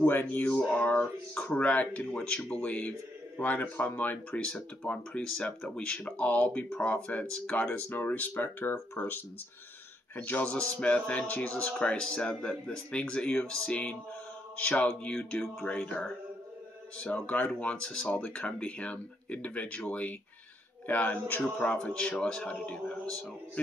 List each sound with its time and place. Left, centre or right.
0.0 s speech: left